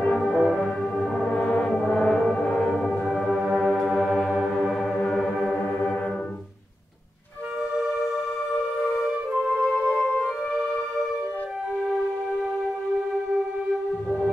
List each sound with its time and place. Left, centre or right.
0.0 s music: centre
3.4 s music: centre
5.6 s music: centre
9.3 s music: centre
9.9 s music: centre
10.2 s music: centre